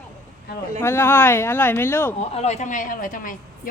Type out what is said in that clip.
อร่อย อร่อย อร่อยไหมลูก อ๋ออร่อยทำไม อร่อยทำไม